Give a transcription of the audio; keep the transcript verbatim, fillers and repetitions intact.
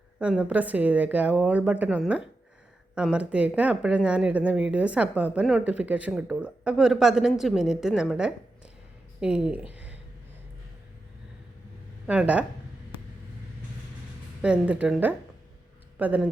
ഒന്ന് പ്രസ് ചെയ്തേക്കുക. All button ഒന്ന് അമർത്തിയേക്കുക. അപ്പോഴേ ഞാനിടുന്ന വീഡിയോസ് അപ്പം അപ്പം നോട്ടിഫിക്കേഷൻ കിട്ടുള്ളൂ. അപ്പോൾ ഒരു പതിനഞ്ച് മിനിറ്റ് നമ്മുടെ ഈ അട വെന്തിട്ടുണ്ട്. പതിനഞ്ച്.